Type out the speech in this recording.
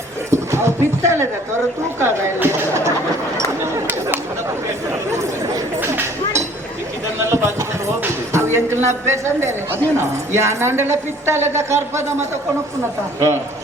ಅವು ಪಿತ್ತಳೆದ ತೊರ ತೂಕದ ಇಲ್ಲಿ. ಸಿಕ್ಕಿದ್ದನ್ನೆಲ್ಲ ಬಾಚಿಕೊಂಡು ಹೋಗುದು. ಅವು ಎಂಕಲ್ನ ಅಭ್ಯಾಸ ಬೇರೆ. ಅದೇನಾ? ಯಾನಂಡಲ ಪಿತ್ತಳೆದ ಕರ್ಪದ ಮತ ಕೊಣಪುನತ.